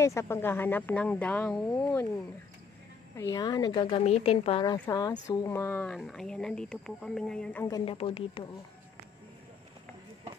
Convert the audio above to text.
Sa paghahanap ng dahon. Ayan, nagagamitin para sa suman. Ayan, nandito po kami ngayon. Ang ganda po dito, oh.